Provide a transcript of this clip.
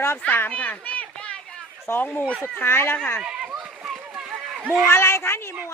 รอบสามค่ะ สองหมู่สุดท้ายแล้วค่ะ หมู่อะไรคะนี่หมู่